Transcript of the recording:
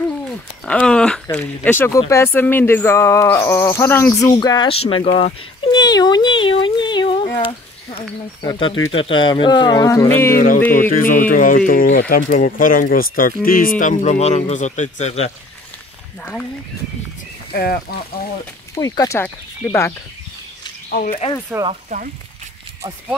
Oh, és akkor persze mindig a harangzúgás, meg a nyíjú, nyíjú, nyíjú. Ja, A tetűteteje, mentőautó, rendőrautó, tűzoltóautó, a templomok harangoztak, 10 templom harangozott egyszerre. Nálunk itt, ahol... Új, kacsák, libák. Ahol először laktam, az.